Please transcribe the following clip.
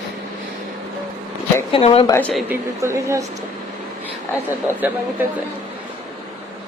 দেখেন আমার বাসায় ডিবি পুলিশ আসছে, আচ্ছা দরজা ভাঙতেছে।